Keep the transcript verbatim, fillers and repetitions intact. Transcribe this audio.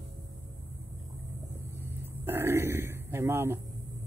Hey, Mama.